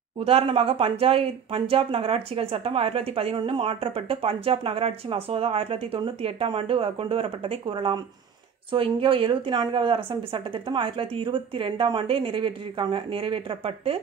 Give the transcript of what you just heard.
உதாரணமாக பஞ்சாப் நகராட்சிகள் சட்டம் 1911 மாற்றப்பட்டு பஞ்சாப் நகராட்சி மசோதா 1998ஆம் ஆண்டு கொண்டு வரப்பட்டதை கூறலாம். ஸோ இங்கே 74வது அரசமைப்பு சட்ட திருத்தம் 1922ஆம் ஆண்டே நிறைவேற்றிருக்காங்க. நிறைவேற்றப்பட்டு.